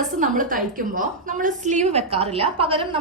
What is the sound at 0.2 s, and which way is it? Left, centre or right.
A woman's voice, right.